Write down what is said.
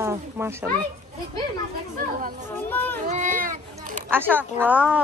মাশাআল্লাহ। আচ্ছা। ওয়াও।